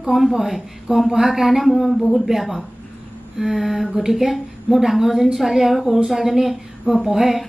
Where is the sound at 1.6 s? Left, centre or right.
Centre.